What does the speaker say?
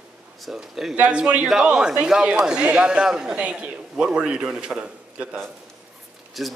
So there you go. That's one of your goals. Got one. You got Thank you. one. You got it out of me. Thank you. What were you doing to try to get that? Just